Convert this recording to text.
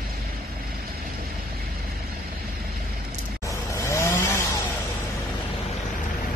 (no speech)